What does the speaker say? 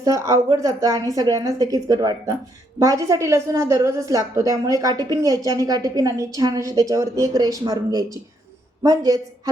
अवघड जातं आणि सगळ्यांनाच ते किचकट वाटतं. भाजीसाठी लसूण हा दररोजच लागतो, त्यामुळे काटीपिन घ्यायची आणि काटीपिन आणि छान अशी त्याच्यावरती एक रेष मारून घ्यायची, म्हणजेच.